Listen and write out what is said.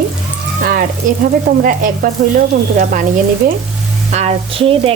আর এভাবে তোমরা একবার হইলেও বন্ধুরা বানিয়ে নেবে আর খেয়ে।